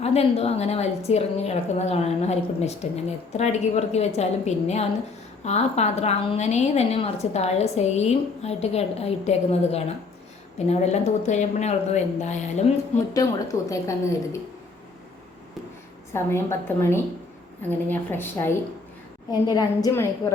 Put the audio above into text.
അതെന്തോ അങ്ങനെ വലിച്ചെറിഞ്ഞ് കിടക്കുന്നത് കാണാനാണ് ഹരിക്കുട്ടന് ഇഷ്ടം. ഞാൻ എത്ര അടുക്കി പെറുക്കി വെച്ചാലും പിന്നെ അവന് ആ പാത്രം അങ്ങനെ തന്നെ മറിച്ച് താഴെ സെയിം ആയിട്ട് ഇട്ടേക്കുന്നത് കാണാം. പിന്നെ അവിടെ എല്ലാം തൂത്ത് കഴിഞ്ഞപ്പോഴേ ഓർത്തത് എന്തായാലും മുറ്റം കൂടെ തൂത്തേക്കാമെന്ന് കരുതി. സമയം 10 മണി. അങ്ങനെ ഞാൻ ഫ്രഷായി. എന്റെ ഒരു 5 മണിക്കൂർ.